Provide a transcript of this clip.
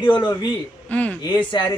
వీడియోలో ఏ శారీ.